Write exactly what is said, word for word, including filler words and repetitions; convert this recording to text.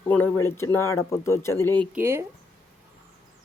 Spoon വെളിച്ചെണ്ണ അടപ്പത്ത് വെച്ചതിലേക്ക്.